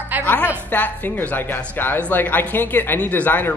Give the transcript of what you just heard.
Everything. I have fat fingers, I guess, guys. Like, I can't get any designer